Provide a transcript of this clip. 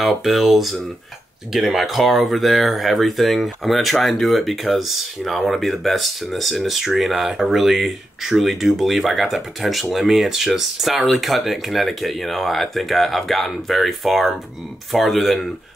Bills and getting my car over there, everything. I'm going to try and do it because, you know, I want to be the best in this industry, and I really, truly do believe I got that potential in me. It's just, it's not really cutting it in Connecticut, you know. I think I've gotten very far, farther than